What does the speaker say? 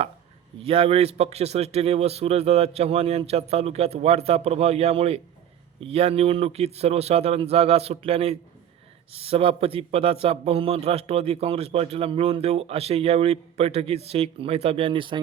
यावेळेस पक्षश्रेष्ठीने व सूरजदादा चव्हाण यांच्या तालुक्यात वाढता प्रभाव यामुळे या निवडणुकीत सर्वसाधारण जागा सुटल्याने सभापती पदाचा बहुमान राष्ट्रवादी काँग्रेस पार्टीला मिळवून देऊ, असे यावेळी बैठकीत शेख मेहताब यांनी सांगितले.